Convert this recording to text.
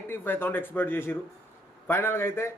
85,000 expect చేసిరు. ఫైనల్గా అయితే.